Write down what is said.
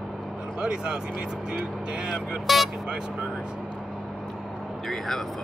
At a buddy's house, he made some good, damn good fucking bison burgers. There you have it, folks.